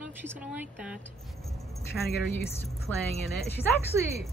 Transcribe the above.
Know if she's gonna like that. Trying to get her used to playing in it. She's actually